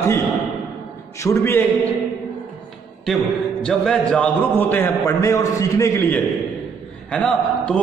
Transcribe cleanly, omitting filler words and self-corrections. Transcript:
Should be active, जब वह जागरूक होते हैं पढ़ने और सीखने के लिए, है ना, तो।